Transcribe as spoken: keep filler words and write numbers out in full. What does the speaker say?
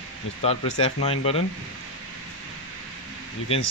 You start press F nine button. You can